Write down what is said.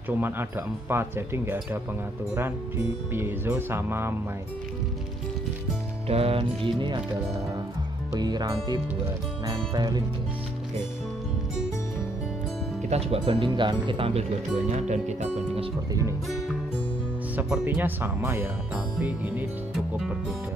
Cuman ada 4, jadi nggak ada pengaturan di piezo sama mic. Dan ini adalah piranti buat nempelin guys. Oke, kita coba bandingkan, kita ambil dua-duanya dan kita bandingkan seperti ini. Sepertinya sama ya, tapi ini cukup berbeda.